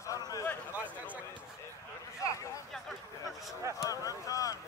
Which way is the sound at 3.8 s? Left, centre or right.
Left.